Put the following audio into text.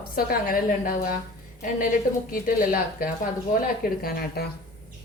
പപ്സൊക്കെ അങ്ങനെയല്ലേ ഉണ്ടാവുക, എണ്ണയിലിട്ട് മുക്കിയിട്ടല്ലല്ലോ ആക്കുക. അപ്പം അതുപോലെ ആക്കി എടുക്കാനാട്ടാ.